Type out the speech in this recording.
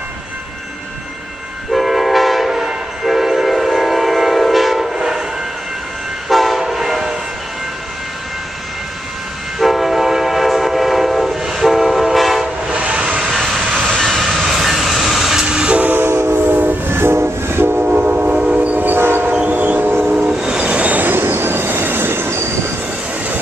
(no speech)